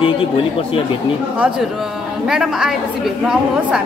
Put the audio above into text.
कि भोलि पर्सि यहाँ भेट्ने? हजुर, म्याडम आएपछि भेट्न आउनुहोस्।